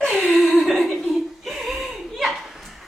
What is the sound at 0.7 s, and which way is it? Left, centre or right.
Chuckle, centre.